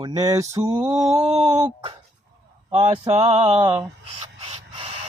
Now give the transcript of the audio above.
মনে সুখ আশা।